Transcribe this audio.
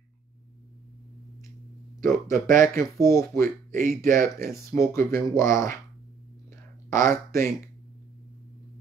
The back and forth with A-Dep and Smoke of NY, I think